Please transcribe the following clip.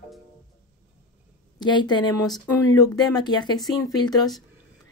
Y ahí tenemos un look de maquillaje sin filtros.